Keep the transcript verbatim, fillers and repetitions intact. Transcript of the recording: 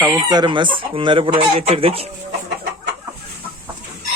Tavuklarımız. Bunları buraya getirdik.